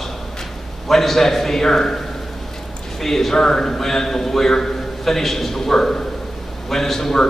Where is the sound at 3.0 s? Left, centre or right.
Centre.